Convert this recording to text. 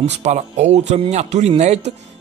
Vamos para outra miniatura inédita.